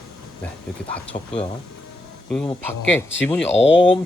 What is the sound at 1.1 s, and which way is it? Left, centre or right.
Speech, left.